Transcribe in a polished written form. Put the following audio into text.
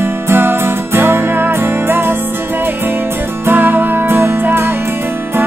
No, don't underestimate the power of dying.